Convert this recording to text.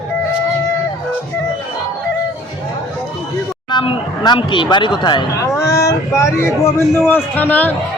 নাম কি, বাড়ি কোথায়? আমার বাড়ি গোবিন্দগঞ্জ থানা।